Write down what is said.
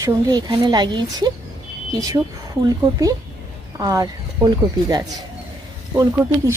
সঙ্গে এখানে লাগিয়েছি কিছু ফুলকপি আর ওলকপি গাছ। ওলকপি কিছু।